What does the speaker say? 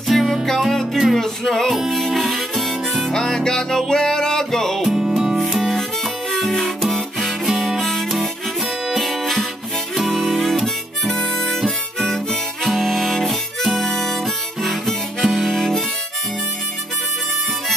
See me coming through the snow. I ain't got nowhere to go.